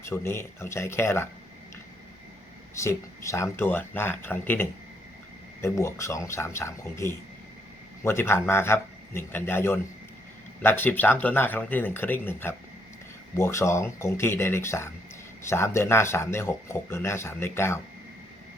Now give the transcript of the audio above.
สูตรนี้เราใช้แค่หลัก 10 3 ตัวหน้าครั้งที่ 1 ไปบวก 2 3 3 คงที่ งวดที่ผ่านมาครับ 1 กันยายน หลัก 10 3 ตัวหน้าครั้งที่ 1 คือเลข1ครับ บวก 2 คงที่ได้เลข 3 3 เดินหน้า 3 ได้ 6 6 เดินหน้า 3 ได้ 9